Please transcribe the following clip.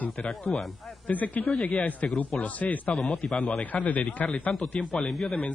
Interactúan. Desde que yo llegué a este grupo los he estado motivando a dejar de dedicarle tanto tiempo al envío de mensajes.